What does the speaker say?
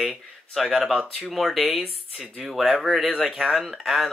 So I got about 2 more days to do whatever it is I can, and